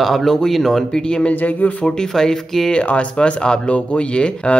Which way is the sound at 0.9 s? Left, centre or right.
Left.